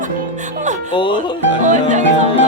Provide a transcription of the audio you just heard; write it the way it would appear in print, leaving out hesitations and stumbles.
어, 안녕.